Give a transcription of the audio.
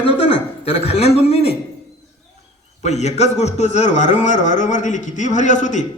नव्हतं ना, त्याला खाल्ल्यान 2 महिने. पण एकच गोष्ट जर वारंवार वारंवार दिली, कितीही भारी असू ती.